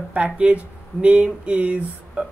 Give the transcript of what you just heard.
Package name is